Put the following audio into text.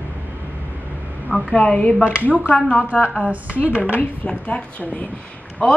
Okay, but you cannot see the reflect actually.